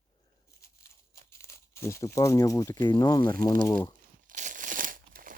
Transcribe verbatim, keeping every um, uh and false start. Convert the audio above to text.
Виступав, у нього був такий номер, монолог.